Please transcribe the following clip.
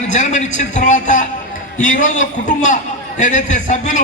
జన్మనిచ్చిన తర్వాత ఈరోజు కుటుంబ ఏదైతే సభ్యులు.